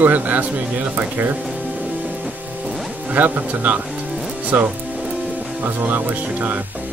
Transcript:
Go ahead and ask me again if I care. I happen to not, so might as well not waste your time.